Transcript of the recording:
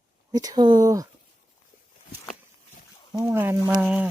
เฮ้ยเธอ เมื่อวานมา